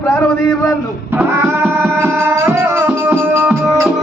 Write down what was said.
ప్రాణం తీర్రన్ను.